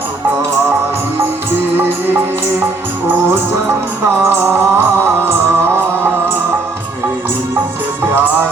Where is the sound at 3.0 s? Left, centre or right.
Right.